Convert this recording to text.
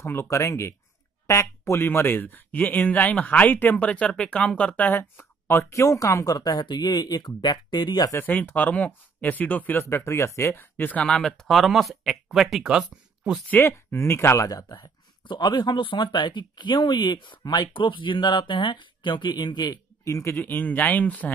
हम लोग करेंगे, टैक पॉलीमरेज। ये enzyme high temperature पे काम करता है। और क्यों काम करता है? तो ये एक बैक्टीरिया से, ऐसे ही thermo acidophilus bacteria से, जिसका नाम है थर्मस एक्वेटिकस, उससे निकाला जाता है। तो अभी हम लोग समझ पाए कि क्यों ये माइक्रोब्स जिंदा रहते हैं, क्योंकि इनके जो एंजाइम्स हैं।